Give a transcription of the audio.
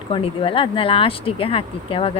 ಇಟ್ಕೊಂಡಿದ್ದೀವಲ್ಲ, ಅದನ್ನ ಲಾಸ್ಟಿಗೆ ಹಾಕಲಿಕ್ಕೆ. ಆವಾಗ.